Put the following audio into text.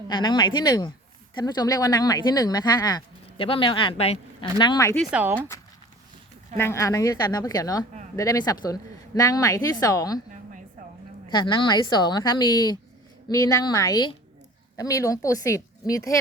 นางไหมที่หนึ่งท่านผู้ชมเรียกว่านางไหมที่หนึ่งนะคะเดี๋ยวป้าแมวอ่านไปนางไหมที่สอง นางนี้กันนะป้าเขียวเนาะเดี๋ยวได้ไม่สับสน นางไหมที่สอง นางไหมสองนางไหม ค่ะนางไหมสองนะคะ มีนางไหม แล้วมีหลวงปู่สิทธิ์มีเทพ